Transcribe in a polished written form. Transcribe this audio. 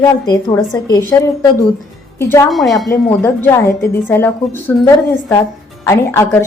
घालते थोडंसं केशरयुक्त दूध, की ज्यामुळे आपले मोदक जे आहेत ते दिसायला खूप सुंदर दिसतात आणि आकर्षक.